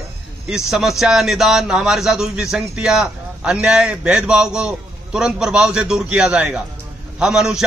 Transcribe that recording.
इस समस्या का निदान, हमारे साथ हुई विसंगतियां, अन्याय, भेदभाव को तुरंत प्रभाव से दूर किया जाएगा। हम अनुशासन।